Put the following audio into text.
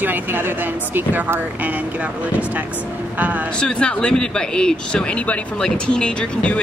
Do anything other than speak their heart and give out religious texts. So it's not limited by age. So anybody from like a teenager can do it.